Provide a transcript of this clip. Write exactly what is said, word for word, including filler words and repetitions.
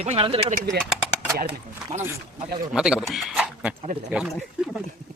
மரத்தை.